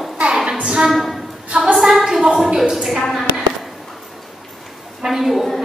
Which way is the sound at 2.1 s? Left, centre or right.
Centre.